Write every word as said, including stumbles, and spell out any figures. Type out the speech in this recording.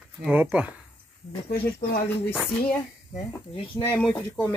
Opa! Depois a gente põe uma linguicinha, né? A gente não é muito de comer.